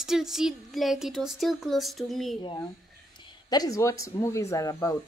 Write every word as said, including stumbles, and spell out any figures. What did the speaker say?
Still see, like it was still close to me. Yeah. That is what movies are about.